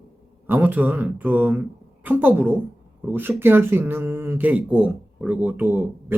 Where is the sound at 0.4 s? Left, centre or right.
Centre.